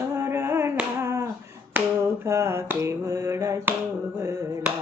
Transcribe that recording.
भरला, चोखा केवडा शोभला.